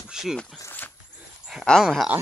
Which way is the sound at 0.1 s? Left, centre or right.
Centre.